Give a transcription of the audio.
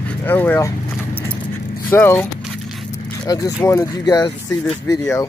Oh well. So, I just wanted you guys to see this video.